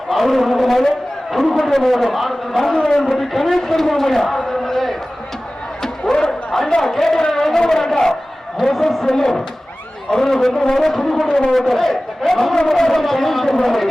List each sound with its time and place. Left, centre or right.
0.1 s a man's voice: centre
5.8 s crowd: centre
6.5 s a man's voice: centre
7.3 s a sound: centre
8.5 s a man's voice: centre
10.8 s brass instrument: centre
11.3 s a man's voice: centre
11.7 s a man's voice: centre